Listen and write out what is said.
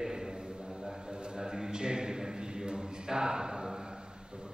Dal dirigente dell'Archivio di Stato, dalla